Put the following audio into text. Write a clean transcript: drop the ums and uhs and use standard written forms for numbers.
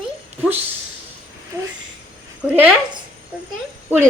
ফুস করে উড়ে।